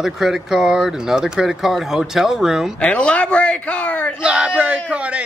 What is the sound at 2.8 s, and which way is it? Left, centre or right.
A man's voice, centre.